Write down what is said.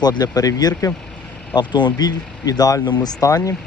Для перевірки. Автомобіль в ідеальному стані.